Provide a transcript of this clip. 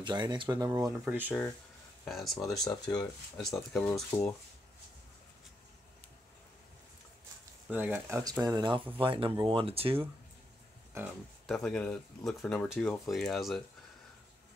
Giant X-Men number 1, I'm pretty sure. And some other stuff to it. I just thought the cover was cool. Then I got X-Men and Alpha Flight number 1 to 2. Definitely going to look for number 2. Hopefully he has it.